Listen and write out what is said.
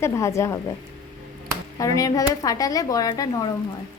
ভাজা হবে, কারণ এভাবে ফাটালে বড়াটা নরম হয়।